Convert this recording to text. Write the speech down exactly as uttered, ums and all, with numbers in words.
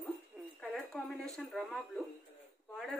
Colour combination Rama blue border.